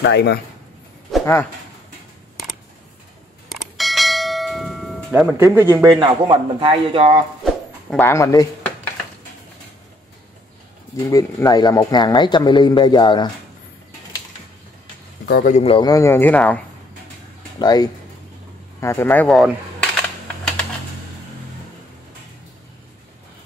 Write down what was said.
Đầy mà ha. Để mình kiếm cái viên pin nào của mình thay vô cho bạn mình đi. Viên pin này là 1000 mấy trăm mAh nè. Coi coi dung lượng nó như thế nào. Đây, 2 phẩy mấy v.